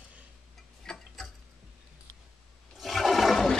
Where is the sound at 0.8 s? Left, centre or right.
Centre.